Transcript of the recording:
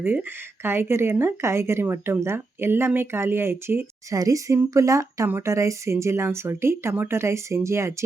காய்கறின்னா காய்கறி மட்டும்தான், எல்லாமே காலியாயிடுச்சு. சரி, சிம்பிளாக டொமேட்டோ ரைஸ் செஞ்சிடலாம்னு சொல்லிட்டு டொமேட்டோ ரைஸ் செஞ்சியாச்சு.